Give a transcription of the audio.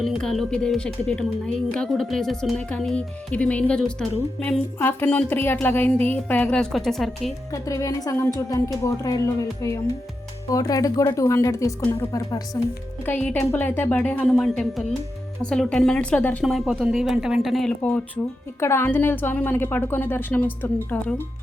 ఇంకా లోపిదేవి శక్తిపీఠం ఉన్నాయి. ఇంకా కూడా ప్లేసెస్ ఉన్నాయి, కానీ ఇవి మెయిన్గా చూస్తారు. మేము ఆఫ్టర్నూన్ 3 అట్లాగైంది ప్రయాగ్రాజ్కి వచ్చేసరికి. ఇంకా త్రివేణి సంగం చూడడానికి బోట్ రైడ్లో వెళ్ళిపోయాము. బోట్ రైడ్కి కూడా 200 తీసుకున్నారు పర్ పర్సన్. ఇంకా ఈ టెంపుల్ అయితే బడే హనుమాన్ టెంపుల్. అసలు 10 మినిట్స్లో దర్శనం అయిపోతుంది, వెంట వెంటనే వెళ్ళిపోవచ్చు. ఇక్కడ ఆంజనేయ స్వామి మనకి పడుకొని దర్శనం ఇస్తుంటారు.